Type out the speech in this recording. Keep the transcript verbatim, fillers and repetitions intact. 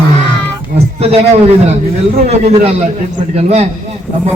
ಮಸ್ತ್ ಜನ ಹೋಗಿದ್ರ, ನೀವೆಲ್ಲರೂ ಹೋಗಿದ್ದೀರಲ್ಲ ಟ್ರೀಟ್ಮೆಂಟ್ಗಲ್ವಾ? ನಮ್ಮ.